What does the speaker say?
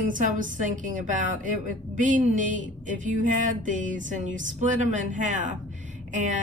I was thinking about, it would be neat if you had these and you split them in half and